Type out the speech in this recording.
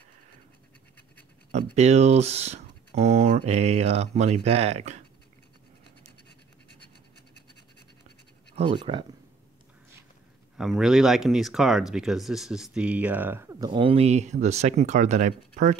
A bills or a money bag. Holy crap. I'm really liking these cards because this is the second card that I purchased.